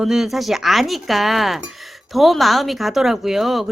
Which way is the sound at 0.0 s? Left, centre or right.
Centre.